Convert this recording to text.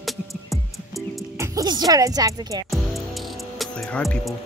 He's trying to attack the camera. Say hi, people.